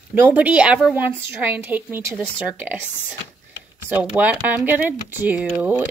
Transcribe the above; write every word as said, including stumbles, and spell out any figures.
Nobody ever wants to try and take me to the circus. So what I'm gonna do